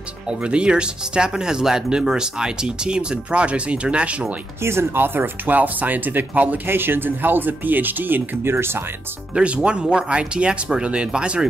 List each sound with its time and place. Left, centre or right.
0.3 s speech: centre
4.6 s speech: right
9.3 s speech: centre